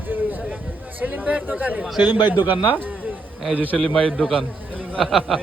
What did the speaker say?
সেলিম ভাইয়ের দোকানে। সেলিম ভাইয়ের দোকান না? এই যে সেলিম ভাইয়ের দোকান।